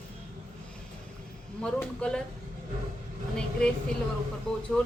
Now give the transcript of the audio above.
Maroon colour અને grey silver ઉપર બહુ જોર.